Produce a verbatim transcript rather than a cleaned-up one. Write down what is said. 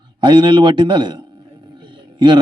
ఐదు నెలలు పట్టిందా లేదా? ఇక.